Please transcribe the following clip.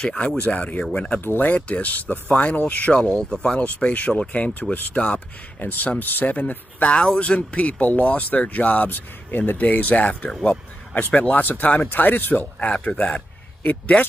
I was out here when Atlantis, the final shuttle, the final space shuttle, came to a stop, and some 7,000 people lost their jobs in the days after. Well, I spent lots of time in Titusville after that. It